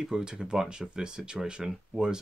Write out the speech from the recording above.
People who took advantage of this situation was